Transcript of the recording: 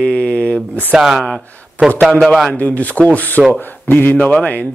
Sta portando avanti un discorso di rinnovamento.